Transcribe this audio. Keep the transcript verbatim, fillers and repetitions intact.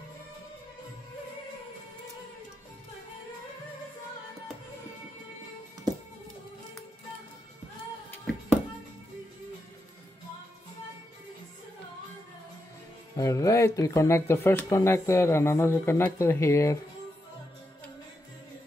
Alright, we connect the first connector and another connector here.